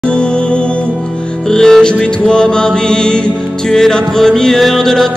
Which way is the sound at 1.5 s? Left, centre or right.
Centre.